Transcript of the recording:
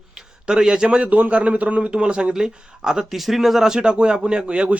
तर याच्यामध्ये दोन कारणं मित्रांनो मी तुम्हाला सांगितले. आता तिसरी नजर अशी टाकूया आपण या गोष्टी.